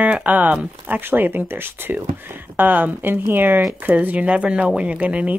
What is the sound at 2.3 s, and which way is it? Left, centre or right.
Speech, right.